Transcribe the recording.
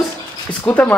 Escuta.